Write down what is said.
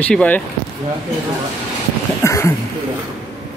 Sih Pak ya. Ya.